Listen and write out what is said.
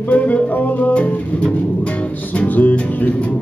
Baby, I love you, Susie Q.